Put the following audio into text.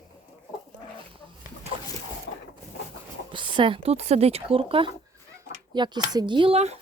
Все, тут сидить курка, як і сиділа.